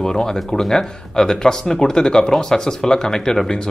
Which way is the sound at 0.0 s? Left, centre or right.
Centre.